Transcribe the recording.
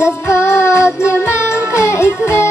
Za zbrodnię, mękę i krew.